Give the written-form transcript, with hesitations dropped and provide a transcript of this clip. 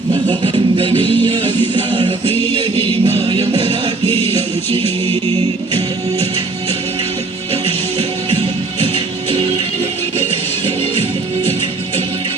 वंदनीय प्राणप्रिय ही माय मराठी आमुची.